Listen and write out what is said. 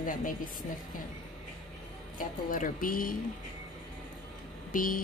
That may be significant. Got the letter B, B.